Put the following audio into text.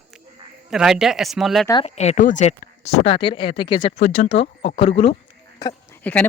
Write the small letter A to Z, ছোট হাতের এ থেকে জেড পর্যন্ত অক্ষরগুলো এখানে।